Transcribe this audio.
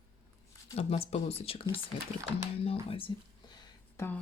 Одна з полосочок на светрику маю на увазі. Так.